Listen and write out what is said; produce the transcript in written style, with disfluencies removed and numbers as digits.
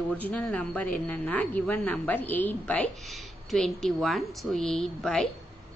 Original number என்னன்னா given number 8 by 21. So 8 by